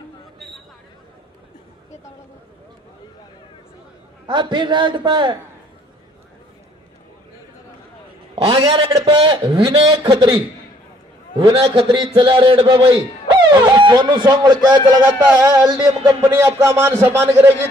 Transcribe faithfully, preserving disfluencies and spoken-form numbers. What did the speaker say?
अब फिर रेड पे आ गया रेड पे विनय खत्री, विनय खत्री चला रेड पे भाई। अगर सोनू सोंगल कैच लगाता है, एलडीएम कंपनी आपका मान सम्मान करेगी।